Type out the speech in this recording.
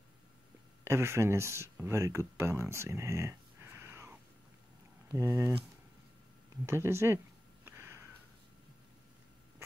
Everything is very good balance in here. That is it.